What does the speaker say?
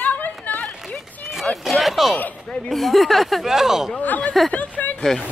That was not, you cheated. I fell. Baby, you lost. I fell. I was still trying. Okay,